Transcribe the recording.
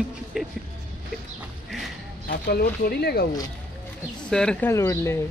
आपका लोड थोड़ी लेगा वो। सर का लोड ले।